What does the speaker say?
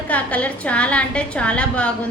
ఆ కలర్ చాలా అంటే చాలా బాగుంది.